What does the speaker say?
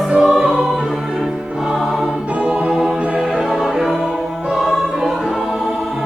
손을 한번 헤아려.